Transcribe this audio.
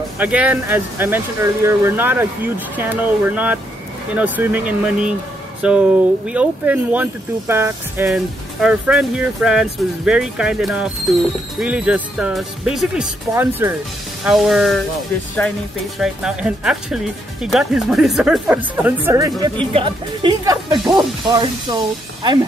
Again, as I mentioned earlier, we're not a huge channel. We're not, you know, swimming in money. So we open 1 to 2 packs, and our friend here, Franz, was very kind enough to really just basically sponsor our this shiny face right now. And actually, he got his money's worth for sponsoring it. He got the gold card. So I'm